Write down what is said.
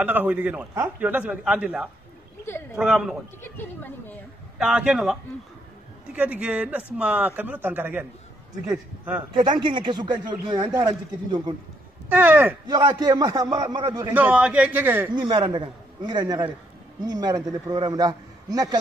Anda ka hoyni ke no. Ha? Yo, lasi andila. Programme no. Ticket ke ni mani me ya? Ah, ke nga ba? Ticket ke nasma kamero tankara gen. Ticket. Ha. Ke tanki nga ke su ganci do dunya, anta haran ticket njonkon. Yo ga ke ma du. No, ke. Ni maranda kan. Ngira ɲaxare. Ni maranda le programme da. Nakal.